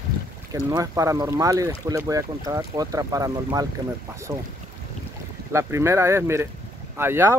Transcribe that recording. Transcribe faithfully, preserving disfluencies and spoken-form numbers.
que no es paranormal y después les voy a contar otra paranormal que me pasó. La primera es, mire, allá.